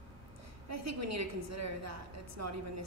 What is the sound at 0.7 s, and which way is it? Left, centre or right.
A woman's voice, right.